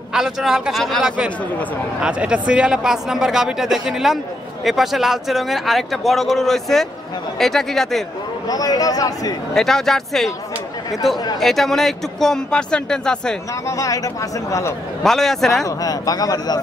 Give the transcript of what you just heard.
আলোচনা হালকা সুযোগ রাখবেন। সুযোগ আছে মামা। আচ্ছা, এটা সিরিয়ালে 5 নাম্বার গাবিটা দেখে নিলাম। এ পাশে লালচে রঙের আরেকটা বড় গরু রয়েছে, এটা কি জাতের? মামা এটাও জার্সি। এটাও জার্সি, কিন্তু এটা মনে হয় একটু কম পার্সেন্টেজ আছে। না মামা, এটা পার্সেন্ট ভালো। ভালোই আছে না? হ্যাঁ, বাঘাবাড়ি।